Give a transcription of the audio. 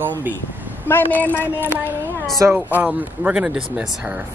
Gonna be. My man, my man, my man. So, we're gonna dismiss her.